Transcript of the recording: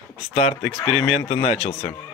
Старт эксперимента начался.